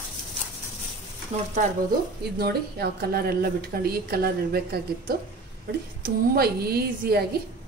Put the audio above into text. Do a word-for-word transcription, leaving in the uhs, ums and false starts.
ನೋಡ್ತಾ ಇರ್ಬೋದು. ಇದು ನೋಡಿ ಯಾವ ಕಲರ್ ಎಲ್ಲ ಬಿಟ್ಕೊಂಡು ಈ ಕಲರ್ ಇರಬೇಕಾಗಿತ್ತು ನೋಡಿ. ತುಂಬ ಈಸಿಯಾಗಿ.